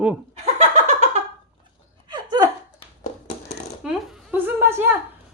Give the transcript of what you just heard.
오. 응? 무슨 맛이야?